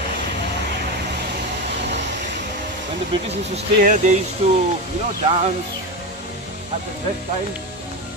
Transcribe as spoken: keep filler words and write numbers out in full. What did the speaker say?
When the British used to stay here, they used to, you know, dance, have the great time.